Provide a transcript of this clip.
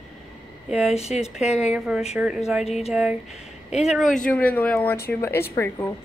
Yeah, you see his pin hanging from his shirt and his ID tag. It isn't really zooming in the way I want to, but it's pretty cool.